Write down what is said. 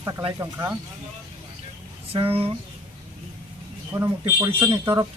Kwlai tongkha. Chwng Gonomukti Porishod ni torof.